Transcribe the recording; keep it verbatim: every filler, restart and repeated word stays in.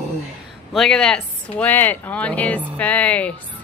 Look at that sweat on his face.